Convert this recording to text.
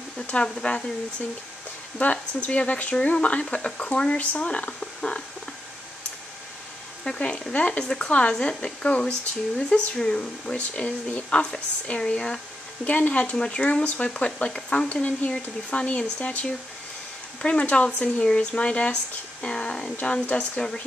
The tub, the bathroom, and sink. But since we have extra room, I put a corner sauna. Okay, that is the closet that goes to this room, which is the office area. Again, had too much room, so I put like a fountain in here to be funny and a statue. Pretty much all that's in here is my desk, and John's desk is over here.